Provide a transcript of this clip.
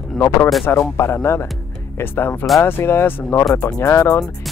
No progresaron para nada. Están flácidas, no retoñaron.